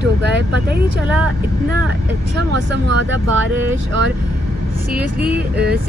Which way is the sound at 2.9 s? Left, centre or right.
Right.